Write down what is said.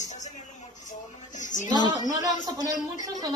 No, no le vamos a poner mucho, solo.